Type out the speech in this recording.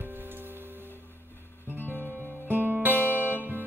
(no speech)